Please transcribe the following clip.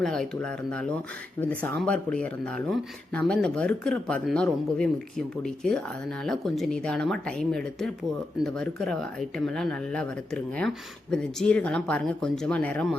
மிளகாய் தூளாக இருந்தாலும் இந்த சாம்பார் பொடியாக இருந்தாலும் நம்ம இந்த வறுக்கிற பதம் தான் ரொம்பவே முக்கியம் பொடிக்கு. அதனால் கொஞ்சம் நிதானமாக டைம் எடுத்து இந்த வறுக்கிற ஐட்டமெல்லாம் நல்லா வறுத்துருங்க. இப்போ இந்த ஜீரகம்லாம் பாருங்கள், கொஞ்சமாக நிறம்.